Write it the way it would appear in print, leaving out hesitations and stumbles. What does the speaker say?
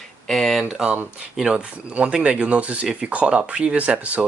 And one thing that you'll notice if you caught our previous episode.